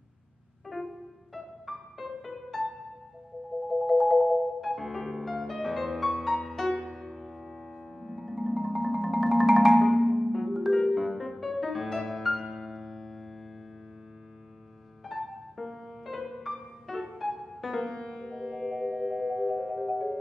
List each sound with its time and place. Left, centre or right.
0.7 s music: centre
3.6 s music: centre
9.8 s marimba: centre
10.7 s music: centre
15.0 s music: centre
17.8 s music: centre
18.4 s music: centre